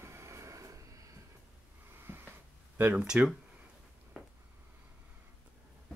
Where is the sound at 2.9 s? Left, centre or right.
Centre.